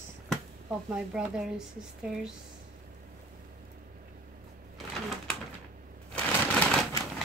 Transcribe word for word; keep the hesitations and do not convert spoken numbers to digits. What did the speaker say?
Of my brother and sisters.